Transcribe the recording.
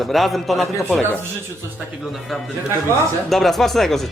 Razem to na tym to polega. Pierwszy raz w życiu coś takiego naprawdę. Wy to widzicie? Dobra, smacznego życzę.